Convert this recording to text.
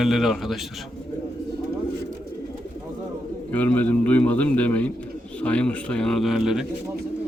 Dönerleri arkadaşlar. Görmedim duymadım demeyin. Sayın Usta yanar dönerleri.